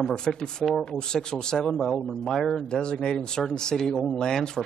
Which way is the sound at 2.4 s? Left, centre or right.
Centre.